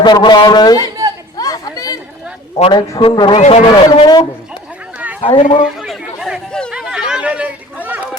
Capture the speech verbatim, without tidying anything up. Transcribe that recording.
করা হবে। অনেক সুন্দর, অসাধারণ।